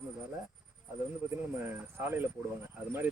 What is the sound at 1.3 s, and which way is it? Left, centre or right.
Speech, right.